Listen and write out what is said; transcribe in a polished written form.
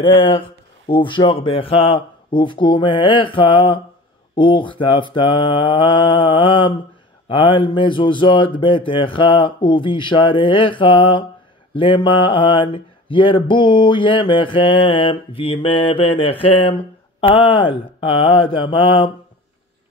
ובשוכבך ובקומך, וכתבתם על מזוזות ביתך ובשעריך, למען ירבו ימיכם וימי בניכם על האדמה.